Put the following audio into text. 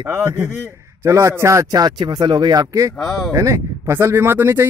हाँ दीदी। चलो अच्छा अच्छा, अच्छी फसल हो गई आपकी। हाँ। है नहीं? फसल बीमा तो नहीं चाहिए?